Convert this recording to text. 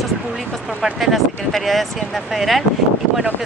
Públicos por parte de la Secretaría de Hacienda Federal y bueno, que